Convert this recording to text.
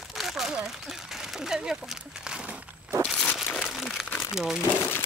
Yun.